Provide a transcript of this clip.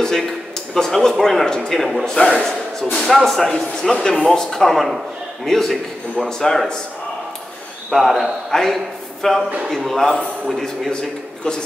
Music, because I was born in Argentina, in Buenos Aires, so salsa is not the most common music in Buenos Aires. But I fell in love with this music because it's